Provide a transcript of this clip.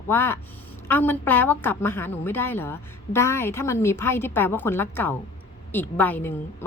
ว่าเอามันแปลว่ากลับมาหาหนูไม่ได้เหรอ ได้ถ้ามันมีไพ่ที่แปลว่าคนรักเก่าอีกใบหนึ่ง